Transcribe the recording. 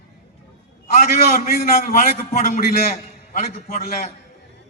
ஆகவே அவர் மீது நாங்கள் வழக்கு போட முடியல, வழக்கு போடல.